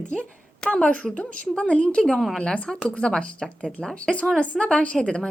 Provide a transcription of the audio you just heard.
Diye. Ben başvurdum. Şimdi bana linki gönderdiler. Saat 9'a başlayacak dediler. Ve sonrasında ben şey dedim.